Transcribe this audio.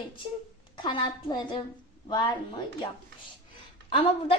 İçin kanatları var mı? Yokmuş. Ama burada